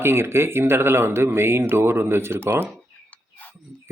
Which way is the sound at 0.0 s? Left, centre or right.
Right.